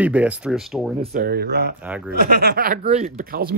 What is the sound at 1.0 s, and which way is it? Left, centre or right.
Speech, right.